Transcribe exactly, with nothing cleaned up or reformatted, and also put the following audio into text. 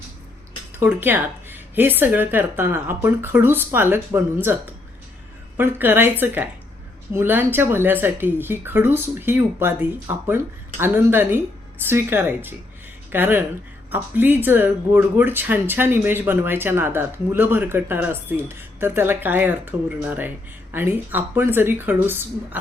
थोडक्यात हे सगळं करताना आपण खडूस पालक बनून जातो. पण करायचं काय? मुलांच्या भल्यासाठी ही खडूस ही उपाधी आपण आनंदाने स्वीकारायची. कारण आपली जर गोड गोड छान छान इमेज बनवायच्या नादात मुलं भरकटणार असतील तर त्याला काय अर्थ उरणार आहे? आणि आपण जरी खडूस.